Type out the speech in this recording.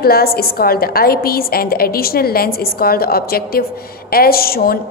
Glass is called the eyepiece and the additional lens is called the objective, as shown.